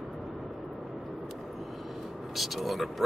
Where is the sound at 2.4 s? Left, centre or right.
Centre.